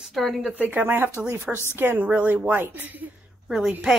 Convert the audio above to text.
Starting to think I might have to leave her skin really white, really pale.